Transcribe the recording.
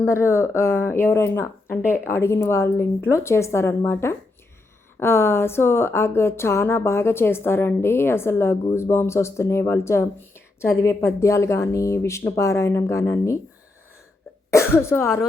అందరూ ఎవరైనా అంటే అడిగిన వాళ్ళ ఇంట్లో చేస్తారనమాట. సో చాలా బాగా చేస్తారండి. అసలు గూస్ బాంబ్స్ వస్తున్నాయి వాళ్ళు చదివే పద్యాలు కానీ, విష్ణు పారాయణం కానీ అన్నీ. సో ఆ రోజు.